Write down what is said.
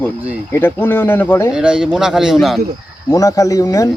জি। এটা কোন ইউনিয়নে পড়ে? এটা এই যে মোনাখালী ইউনিয়ন। মোনাখালী ইউনিয়ন।